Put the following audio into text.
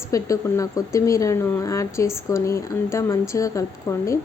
పెట్టుకున్న కొత్తిమీరను యాడ్ చేసుకొని అంతా మంచిగా కలుపుకోండి.